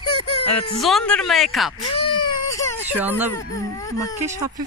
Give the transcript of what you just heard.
Evet, zonder make-up. Şu anda makyaj hafif.